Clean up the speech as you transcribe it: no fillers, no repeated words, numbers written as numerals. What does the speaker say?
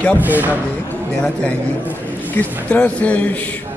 क्या प्रेरणा देना चाहेंगी, किस तरह से?